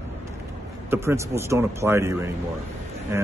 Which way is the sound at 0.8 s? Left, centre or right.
Centre.